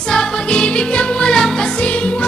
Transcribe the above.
Sa pag-ibig niyang walang kasing.